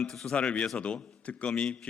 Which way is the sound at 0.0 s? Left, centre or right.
Centre.